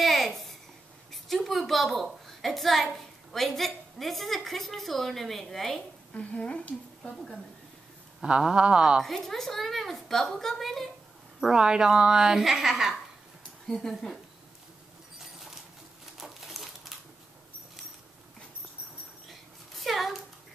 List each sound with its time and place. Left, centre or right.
0.0 s babbling: centre
1.1 s a woman's voice: centre
6.1 s a woman's voice: left
8.2 s a woman's voice: centre
9.0 s a woman's voice: centre
11.4 s a woman's voice: centre
13.7 s a woman's voice: centre
16.2 s crumpling: centre
19.7 s a sound: centre